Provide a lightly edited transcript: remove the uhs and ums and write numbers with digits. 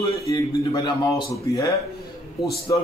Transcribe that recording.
एक दिन जो पहले अमावस होती है उस।